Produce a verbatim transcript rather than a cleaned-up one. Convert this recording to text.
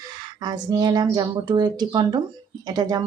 আজ নিয়ে এলাম জাম্বো টু একটি কন্ডম। এটা জাম্বো।